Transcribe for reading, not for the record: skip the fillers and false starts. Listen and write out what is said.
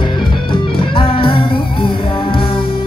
Anugerah.